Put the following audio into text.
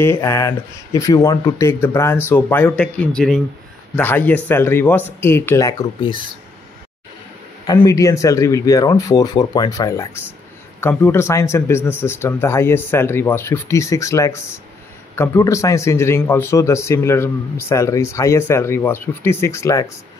And if you want to take the branch, so biotech engineering, the highest salary was 8 lakh rupees and median salary will be around 4.5 lakhs. Computer science and business system, the highest salary was 56 lakhs. Computer science engineering also the similar salaries, highest salary was 56 lakhs.